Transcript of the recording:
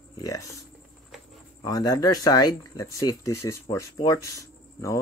Yes. On the other side, let's see if this is for sports. No,